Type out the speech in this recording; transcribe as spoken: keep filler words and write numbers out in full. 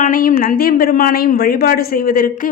நந்தியம்பெருமானையும் வழிபாடு செய்வதற்கு.